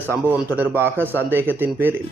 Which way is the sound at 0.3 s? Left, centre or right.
Right.